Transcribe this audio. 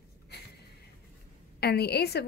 And the Ace of